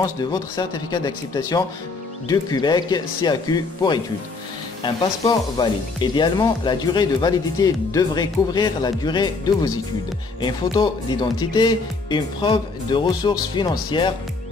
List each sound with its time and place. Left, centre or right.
0.0 s speech: centre